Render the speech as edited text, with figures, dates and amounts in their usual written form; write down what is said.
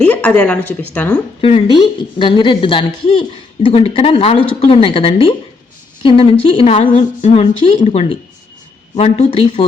అది ఎలానో చూపిస్తాను చూడండి. గంగిరెద్దు దానికి ఇదిగోండి ఇక్కడ 4 చుక్కలు ఉన్నాయి కదండి, కింద నుంచి ఈ 4 నుంచి ఇదిగోండి 1 2 3 4.